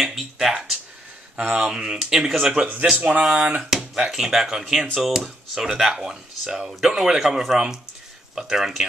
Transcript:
Beat that. And because I put this one on, that came back uncanceled. So did that one. So don't know where they're coming from, but they're uncanceled.